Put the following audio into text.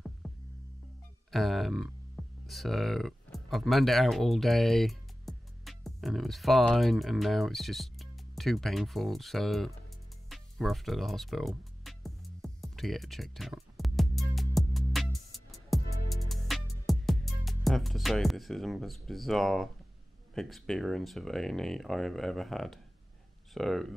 So I've manned it out all day and it was fine, and now it's just too painful, so we're off to the hospital to get it checked out. I have to say, this is the most bizarre experience of A&E I have ever had. So